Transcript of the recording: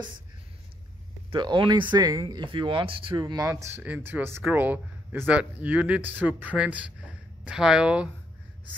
The only thing, if you want to mount into a scroll, is that you need to print tile.